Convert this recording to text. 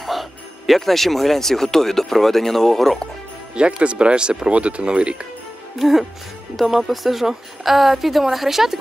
Як наші могилянці готові до проведення нового року? Як ти збираєшся проводити новий рік? Дома посижу. Підемо на Хрещатик.